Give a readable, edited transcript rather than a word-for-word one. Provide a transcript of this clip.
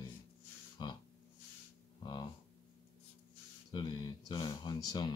啊，好，这里再来换上。